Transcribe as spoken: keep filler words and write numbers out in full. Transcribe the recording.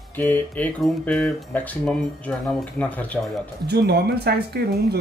कि एक रूम पे मैक्सिमम जो है ना वो कितना खर्चा आ जाता है? जो नॉर्मल साइज़ के रूम्स।